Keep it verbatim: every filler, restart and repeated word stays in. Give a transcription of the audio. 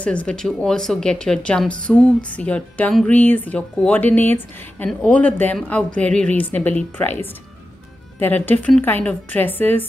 But you also get your jumpsuits, your dungarees, your coordinates, and all of them are very reasonably priced. There are different kind of dresses.